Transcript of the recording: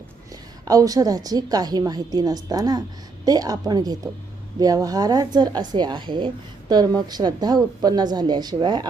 औषधाची काही माहिती नसताना ते आपण घेतो. व्यवहारात जर असे आहे तर मग श्रद्धा उत्पन्न झाल्याशिवाय.